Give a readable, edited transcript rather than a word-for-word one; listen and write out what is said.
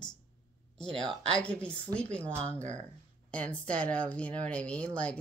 you know, I could be sleeping longer instead of, you know what I mean? Like,